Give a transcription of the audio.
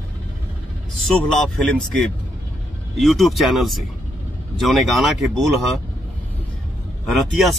शुभ लाभ फिल्म्स के YouTube channel से, जौने गाना के बोल है रतिया।